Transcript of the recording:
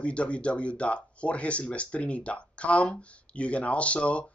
www.jorgesilvestrini.com. You can also